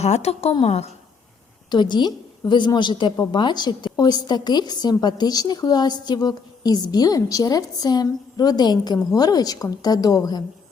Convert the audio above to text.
Багато комах. Тоді ви зможете побачити ось таких симпатичних ластівок із білим черевцем, руденьким горличком та довгим.